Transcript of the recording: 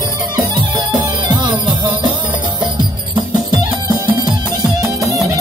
Allah Allah.